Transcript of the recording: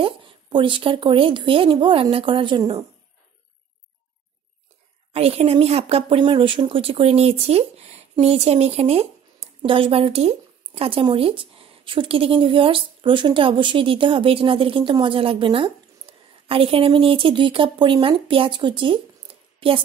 পরিষ্কার করে ধুয়ে নিব রান্না করার জন্য। আর এখানে আমি হাফ কাপ পরিমাণ রসুন কুচি করে নিয়েছি। আমি এখানে 10-12টি কাঁচামরিচ। শুটকিতে কিন্তু ভিউয়ার্স রসুনটা অবশ্যই দিতে হবে, এটা না দিলে কিন্তু মজা লাগবে না। আর এখানে আমি নিয়েছি 2 কাপ পরিমাণ পেঁয়াজ কুচি। পেঁয়াজ।